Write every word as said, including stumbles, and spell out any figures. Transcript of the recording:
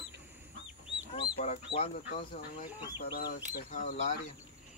¿Como para cuándo entonces, don Héctor, estará despejado el área?